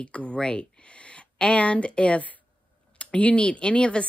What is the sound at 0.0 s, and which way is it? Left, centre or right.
Speech, left.